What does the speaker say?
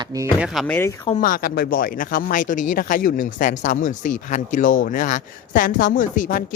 นี้นะคะไม่ได้เข้ามากันบ่อยๆนะคะ ไมล์ตัวนี้นะคะอยู่ 134,000 กิโลนะคะ134,000 กิ